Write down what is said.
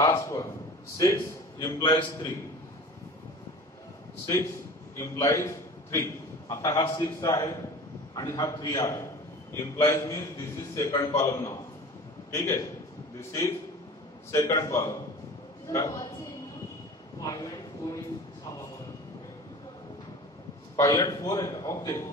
Last one, 6 implies 3, 6 implies 3. आता हा six आहे आणि हा थ्री आहे. Implies means this is second column now. ठीक आहे, this is second column. 5 and 4 is सहावा column. 5 and 4 आहे का? ओके.